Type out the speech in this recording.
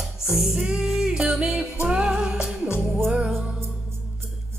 Free to me, what in the world?